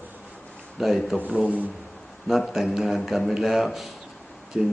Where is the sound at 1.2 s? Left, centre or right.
Right.